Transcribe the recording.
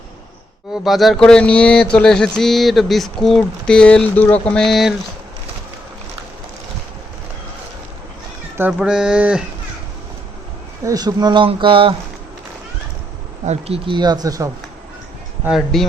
তো বাজার করে নিয়ে চলে এসেছি। এটা বিস্কুট, তেল দু রকমের, তারপরে এই শুকনো লঙ্কা, আর কি কি আছে সব, আর ডিম।